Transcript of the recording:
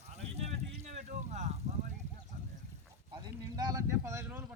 అది నిండాలంటే 15 రోజులు.